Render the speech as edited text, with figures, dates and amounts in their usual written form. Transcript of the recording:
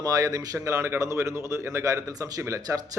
നിമിഷങ്ങളാണ് കടന്നു വരുന്നത് എന്ന കാര്യത്തിൽ സംശയമില്ല. ചർച്ച.